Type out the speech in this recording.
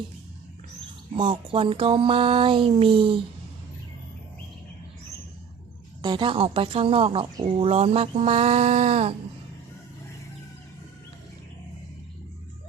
หมอกควันก็ไม่มี แต่ถ้าออกไปข้างนอกเนาะ โอ้ ร้อนมากๆ